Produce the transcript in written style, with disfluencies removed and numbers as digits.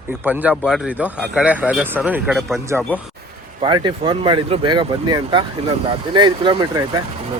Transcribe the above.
ಈಗ ಪಂಜಾಬ್ ಬಾರ್ಡ್ರ್ ಇದು. ಆ ಕಡೆ ರಾಜಸ್ಥಾನ, ಈ ಕಡೆ ಪಂಜಾಬು. ಪಾರ್ಟಿ ಫೋನ್ ಮಾಡಿದ್ರು ಬೇಗ ಬನ್ನಿ ಅಂತ. ಇನ್ನೊಂದು 15 ಕಿಲೋಮೀಟ್ರ್ ಐತೆ. ಇನ್ನು.